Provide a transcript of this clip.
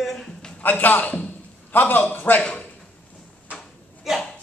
I got it. How about Gregory? Yeah.